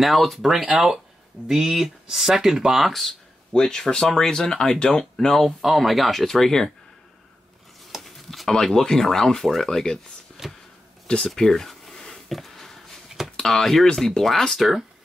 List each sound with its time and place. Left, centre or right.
0.0 s speech: centre
2.9 s speech: centre
8.0 s speech: centre
10.4 s a sound: centre
11.1 s a sound: centre
13.4 s speech: centre
14.6 s speech: centre